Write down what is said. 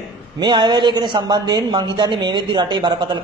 මේ අයවැය ලේඛනය සම්බන්ධයෙන් මං හිතන්නේ මේ වෙද්දි රටේ බරපතල.